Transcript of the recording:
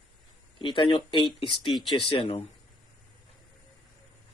Kita nyo, 8 stitches yan, no?